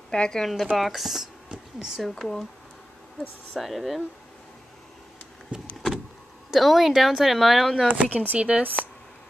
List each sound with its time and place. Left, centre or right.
0.1 s a woman's voice: centre
1.5 s a sound: centre
2.0 s a woman's voice: centre
5.5 s vehicle: right
6.5 s a woman's voice: centre
7.9 s speech: right